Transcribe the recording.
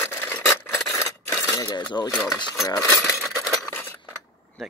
Yeah, guys, oh, look at all this crap. That